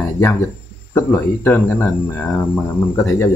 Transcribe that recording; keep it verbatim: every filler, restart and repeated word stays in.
Giao dịch tích lũy trên cái nền mà mình có thể giao dịch.